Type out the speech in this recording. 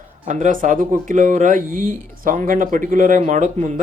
ಅಂದ್ರೆ ಸಾಧು ಕೋಕಿಲ ಅವರ ಈ ಸಾಂಗನ್ನು ಪರ್ಟಿಕ್ಯುಲರ್ ಆಗಿ ಮಾಡೋದ್ ಮುಂದೆ.